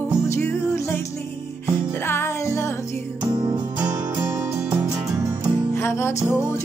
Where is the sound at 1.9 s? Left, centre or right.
Left.